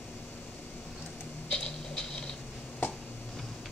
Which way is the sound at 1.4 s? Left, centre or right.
Centre.